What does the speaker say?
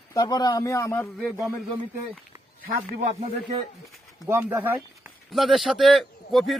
তারপরে আমি আমার যে গমের জমিতে সার দিব, আপনাদেরকে গম দেখাই। আপনাদের সাথে কপির।